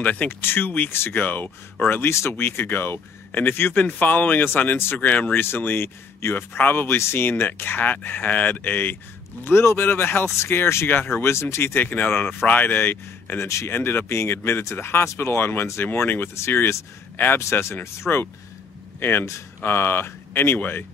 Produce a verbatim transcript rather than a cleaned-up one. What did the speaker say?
I think two weeks ago, or at least a week ago. And if you've been following us on Instagram recently, you have probably seen that Kat had a little bit of a health scare. She got her wisdom teeth taken out on a Friday, and then she ended up being admitted to the hospital on Wednesday morning with a serious abscess in her throat. And uh, anyway,